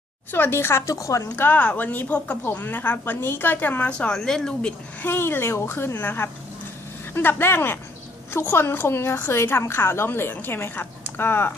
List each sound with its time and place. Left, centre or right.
0.3 s speech: left
1.4 s a woman's voice: left
2.4 s a woman's voice: left; by 4.7 s centre
5.0 s a woman's voice: left